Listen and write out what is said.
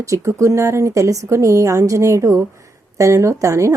చిక్కుకున్నారని తెలుసుకుని ఆంజనేయుడు తనలో తానే.